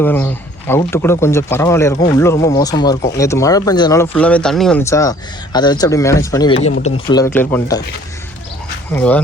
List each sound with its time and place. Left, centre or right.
0.0 s speech: centre
7.3 s speech: centre
8.9 s speech: centre